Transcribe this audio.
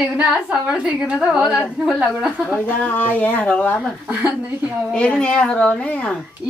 देखना आज सावड़ देखना तो बहुत आदमी वो लगना। नहीं। एक नहीं हरो ने यहाँ।